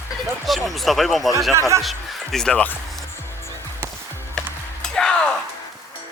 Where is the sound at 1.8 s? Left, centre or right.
Centre.